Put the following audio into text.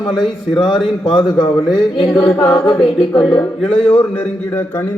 மலை சிறாரின் பாதுகாவலே, எங்களுக்காக வேண்டிக் கொள்ளும். இளையோர் நெருங்கிட.